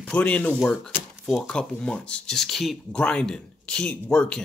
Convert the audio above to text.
Put in the work for a couple months. Just keep grinding, keep working.